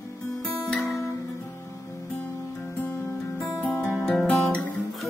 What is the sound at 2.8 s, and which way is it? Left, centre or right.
Music, centre.